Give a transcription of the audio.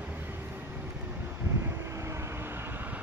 (no speech)